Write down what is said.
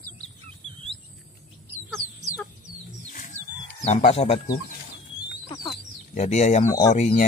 Nampak sahabatku? Jadi ayam orinya